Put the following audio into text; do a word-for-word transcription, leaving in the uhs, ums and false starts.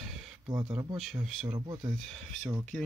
Плата рабочая, все работает, все окей.